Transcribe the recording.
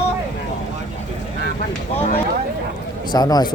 สาวน้อย